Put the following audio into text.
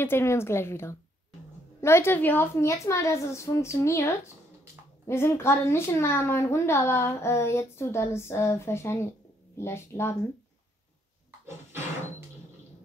Jetzt sehen wir uns gleich wieder. Leute, wir hoffen jetzt mal, dass es funktioniert. Wir sind gerade nicht in einer neuen Runde, aber jetzt tut alles wahrscheinlich vielleicht laden.